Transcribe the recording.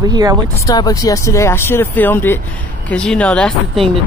Over here, I went to Starbucks yesterday. I should have filmed it because you know that's the thing to